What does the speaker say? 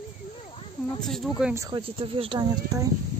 No coś długo im schodzi to wjeżdżanie tutaj.